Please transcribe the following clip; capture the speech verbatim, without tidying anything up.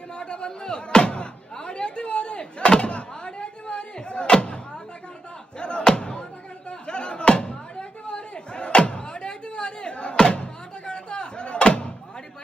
మాట బంధు ఆడేటి వారి ఆడేటి వారి ఆట కడతా ఆట కడతా ఆడేటి వారి ఆడేటి వారి ఆట కడతా. ఆడి.